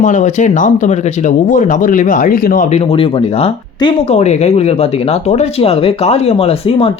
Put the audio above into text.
வச்சு நாம் தமிழர் கட்சியில ஒவ்வொரு நபர்களையுமே அழிக்கணும் அப்படின்னு முடிவு பண்ணி தான் திமுகவுடைய கைகூலிகள் பார்த்தீங்கன்னா தொடர்ச்சியாகவே காளியம்மாளை சீமான்.